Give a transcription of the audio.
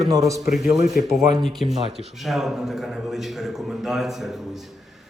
Розподілити по ванній кімнаті. Ще одна така невеличка рекомендація, друзі.